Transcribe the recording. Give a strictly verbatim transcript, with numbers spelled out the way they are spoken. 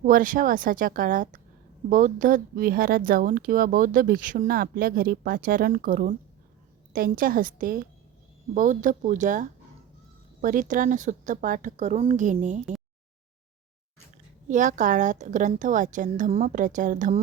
वर्षावासाच्या काळात बौद्ध विहारात जाऊन किंवा बौद्ध भिक्षूंना आपल्या घरी पाचारण करून त्यांच्या हस्ते बौद्ध पूजा, परित्राण सुत्त पाठ करून घेणे. या काळात ग्रंथवाचन, धम्मप्रचार, धम्म.